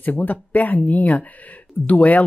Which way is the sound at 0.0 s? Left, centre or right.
Left.